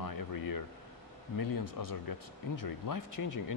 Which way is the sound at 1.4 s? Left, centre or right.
Left.